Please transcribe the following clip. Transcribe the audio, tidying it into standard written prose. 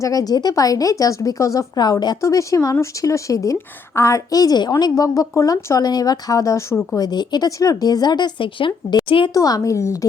জায়গায় যেতে পারিনি just because of crowd, এত বেশি মানুষ ছিল সেদিন। আর এই যে অনেক বকবক করলাম, চলেন এবার খাওয়া দাওয়া শুরু করে দিই। এটা ছিল ডেজার্টের সেকশন। যেহেতু আমি